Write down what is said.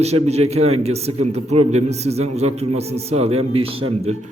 Oluşabilecek herhangi sıkıntı, problemin sizden uzak durmasını sağlayan bir işlemdir.